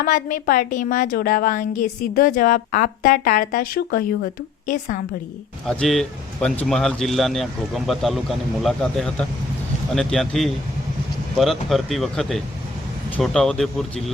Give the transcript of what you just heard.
આમ આદમી પાર્ટીમાં જોડાવા અંગે સીધો જવાબ આપતા ટાળતા શું કહ્યું હતું એ સાંભળીએ. આજે પંચમહાલ જિલ્લાના ઘોઘંબા તાલુકાની મુલાકાતે હતા અને ત્યાંથી પરત ફરતી વખતે છોટાઉદેપુર જિલ્લા.